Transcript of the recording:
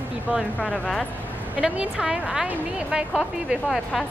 People in front of us. In the meantime, I need my coffee before I pass.